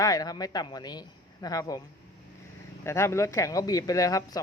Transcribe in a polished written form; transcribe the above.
ได้นะครับ ไม่ต่ำกว่านี้นะครับผม แต่ถ้าเป็นรถแข่งก็บีบไปเลยครับ